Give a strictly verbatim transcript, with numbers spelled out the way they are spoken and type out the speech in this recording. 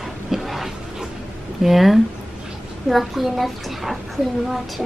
Yeah. Lucky enough to have clean water.